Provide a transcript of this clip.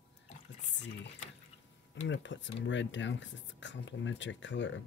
Let's see. I'm going to put some red down because it's a complementary color of